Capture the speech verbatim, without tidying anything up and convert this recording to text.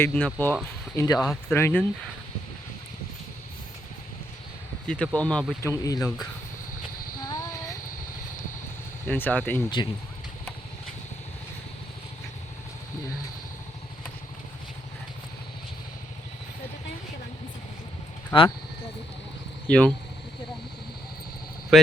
Na po in the afternoon. Dito po umabot yung ilog. Hi! Yan sa Ate Injing. Yan. Pwede kaya makiranting sa baba? Ha? Pwede kaya. Yung? Makiranting.